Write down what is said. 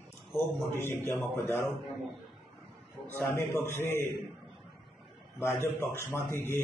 ખૂબ મોટી સંખ્યામાં પધારો. સામે પક્ષે ભાજપ પક્ષમાંથી જે